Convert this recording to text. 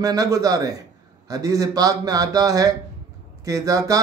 में न गुजारें। हदीस पाक में आता है कि।